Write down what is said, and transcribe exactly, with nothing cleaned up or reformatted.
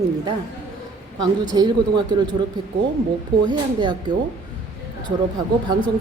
입니다. 광주 제일고등학교를 졸업했고 목포해양대학교 졸업하고 방송.